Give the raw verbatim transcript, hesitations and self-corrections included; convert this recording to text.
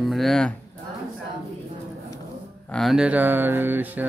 Mare Andara Rusha.